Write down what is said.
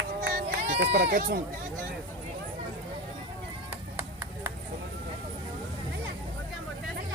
Este es para Ketson.